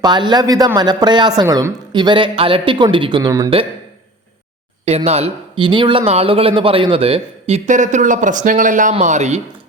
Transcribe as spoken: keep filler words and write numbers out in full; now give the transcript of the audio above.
പലവിധ മനപ്രയാസങ്ങളും ഇവരെ അലട്ടിക്കൊണ്ടിരിക്കുന്നുമുണ്ട്. എന്നാൽ ഇനിയുള്ള നാളുകൾ എന്ന് പറയുന്നത് ഇത്തരത്തിലുള്ള പ്രശ്നങ്ങളെല്ലാം മാറി.